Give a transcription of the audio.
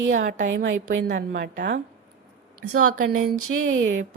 ఆ టైం అయిపోయిందనమాట. సో అక్కడి నుంచి.